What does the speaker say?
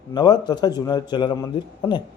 નવા તથા જૂના જલારામ મંદિર અને